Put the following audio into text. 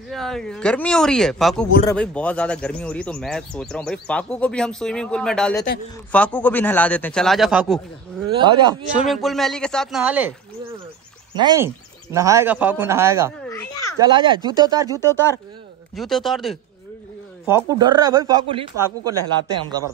गर्मी हो रही है। फाकू बोल रहा है भाई बहुत ज्यादा गर्मी हो रही है, तो मैं सोच रहा हूँ भाई फाकू को भी हम स्विमिंग पूल में डाल देते हैं, फाकू को भी नहला देते हैं। चल आजा फाकू, आजा स्विमिंग पूल में अली के साथ नहा ले। नहीं नहाएगा फाकू, नहाएगा। चल आजा, जूते उतार, जूते उतार, जूते उतार दे। फाकू डर रहा है भाई, फाकू नहीं, फाकू को नहलाते हैं हम जबरदस्त।